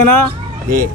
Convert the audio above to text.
Na? Di.